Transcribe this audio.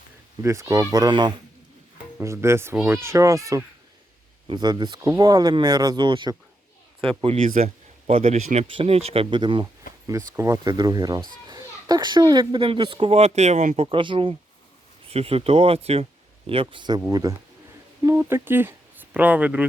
Дискова борона жде свого часу. Задискували ми разочок. Це полізе падалішня пшеничка і будемо дискувати другий раз. Так що, як будемо дискувати, я вам покажу всю ситуацію, як все буде. Ну, такі справи, друзі.